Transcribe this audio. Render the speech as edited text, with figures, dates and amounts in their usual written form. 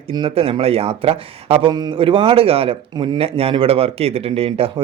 ഇന്നത്തെ നമ്മളെ യാത്ര. അപ്പം ഒരുപാട് കാലം മുന്നേ ഞാനിവിടെ വർക്ക് ചെയ്തിട്ടുണ്ട് കേട്ടോ.